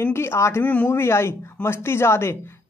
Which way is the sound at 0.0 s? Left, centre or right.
Left.